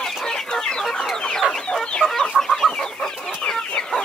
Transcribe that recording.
(no speech)